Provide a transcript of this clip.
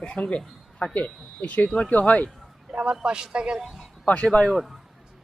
সঙ্গে থাকে, সেই তোমার কি হয়? আমার পাশে থাকে আর কি। পাশে বাড়ি ওর।